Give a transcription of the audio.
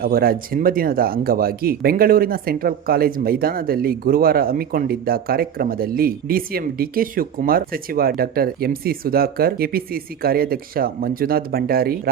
ಅವರ ಜನ್ಮದಿನದ ಅಂಗವಾಗಿ ಬೆಂಗಳೂರಿನ ಸೆಂಟ್ರಲ್ ಕಾಲೇಜ್ ಮೈದಾನದಲ್ಲಿ ಗುರುವಾರ ಹಮ್ಮಿಕೊಂಡಿದ್ದ ಕಾರ್ಯಕ್ರಮದಲ್ಲಿ ಡಿಸಿಎಂ ಡಿಕೆ ಶಿವಕುಮಾರ್, ಸಚಿವ doctor MC Sudhakar, KPCC ಕಾರ್ಯಾಧ್ಯಕ್ಷ ಮಂಜುನಾಥ್ ಭಂಡಾರಿ,